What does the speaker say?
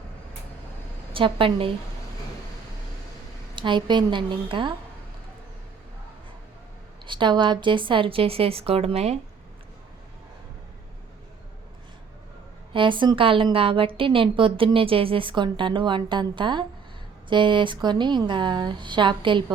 చెప్పండి. అయిపోయిందండి. ఇంకా స్టవ్ ఆఫ్ చేసి సర్వ్ చేసేసుకోవడమే. వేసవికాలం కాబట్టి నేను పొద్దున్నే చేసేసుకుంటాను వంట అంతా. చేసేసుకొని ఇంకా షాప్కి వెళ్ళిపో.